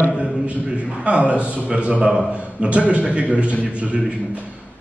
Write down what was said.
Telefoniczne, powiedzieliśmy, ale super zabawa. No czegoś takiego jeszcze nie przeżyliśmy.